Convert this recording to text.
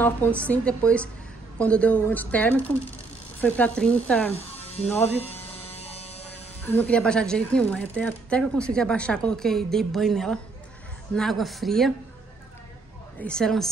9,5, depois, quando deu o antitérmico, foi pra 39. E não queria baixar de jeito nenhum. Aí até que eu consegui abaixar, coloquei, dei banho nela, na água fria. Isso era umas